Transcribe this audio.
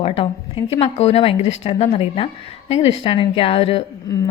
കേട്ടോ. എനിക്ക് മക്കോവിനെ ഭയങ്കര ഇഷ്ടമാണ്, എന്താണെന്നറിയില്ല, ഭയങ്കര ഇഷ്ടമാണ് എനിക്ക് ആ ഒരു.